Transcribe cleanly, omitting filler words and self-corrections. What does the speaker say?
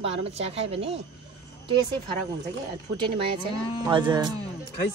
भाँडोमा chia खायो भने टेस्टै फरक हुन्छ कि, फुटे नि माया छैन। हजुर।